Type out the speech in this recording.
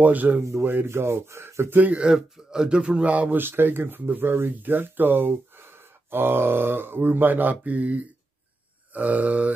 Wasn't the way to go. If a different route was taken from the very get-go, we might not be